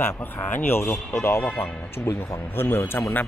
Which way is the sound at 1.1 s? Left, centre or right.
Left.